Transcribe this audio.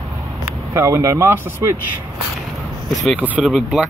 Power window master switch. This vehicle's fitted with black